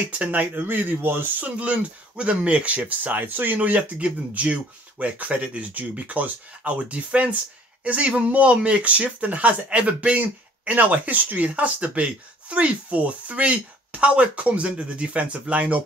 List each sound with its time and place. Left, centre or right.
0.2 s speech: right
1.4 s speech: right
3.5 s speech: right